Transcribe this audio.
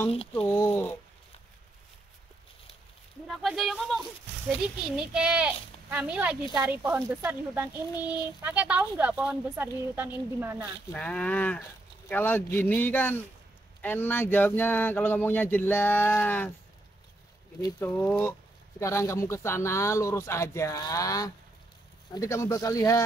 Tuh. Biar aku aja yang ngomong. Jadi gini, Kek, kami lagi cari pohon besar di hutan ini. Kakek tahu nggak pohon besar di hutan ini di mana? Nah, kalau gini kan enak jawabnya kalau ngomongnya jelas. Gini tuh, sekarang kamu ke sana lurus aja. Nanti kamu bakal lihat.